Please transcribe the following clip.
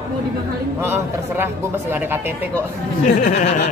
Mau dimahalin? Terserah, gue masih ada KTP kok.